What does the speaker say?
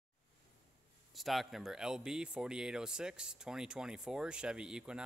Stock number LB4806, 2024 Chevy Equinox.